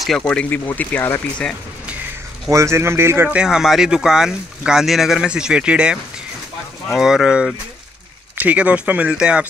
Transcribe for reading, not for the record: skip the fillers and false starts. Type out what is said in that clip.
के अकॉर्डिंग भी बहुत ही प्यारा पीस है। होलसेल में हम डील करते हैं। हमारी दुकान गांधीनगर में सिचुएटेड है। और ठीक है दोस्तों, मिलते हैं आप।